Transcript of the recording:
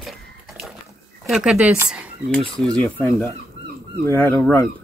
Look at this. This is the offender. We had a rope.